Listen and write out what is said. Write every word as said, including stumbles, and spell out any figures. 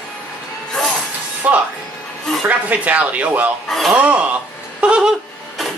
Fuck. Forgot the fatality. Oh well. Oh.